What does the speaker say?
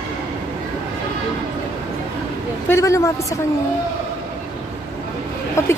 Pwede ba lumapit sa kanya?